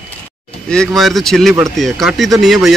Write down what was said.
एक वायर तो छीलनी पड़ती है, काटी तो नहीं है भैया।